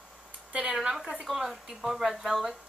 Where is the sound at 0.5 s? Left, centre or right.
Right.